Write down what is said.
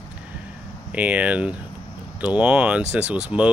And the lawn, since it was mowed